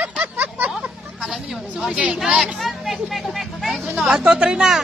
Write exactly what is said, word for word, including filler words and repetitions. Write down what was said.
Alam niyo yun. Okay, next. Ang sunod. One, two, three na.